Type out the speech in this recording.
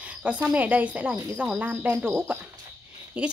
Còn sang bên đây sẽ là những cái giò lan Dendro Úc ạ. Những cái.